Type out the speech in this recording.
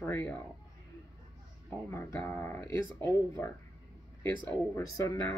Trail. Oh my God, it's over. It's over. So now